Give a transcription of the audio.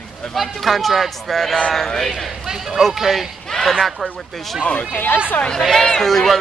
Contracts that are okay, but not quite what they should be. Okay, I'm sorry. Clearly what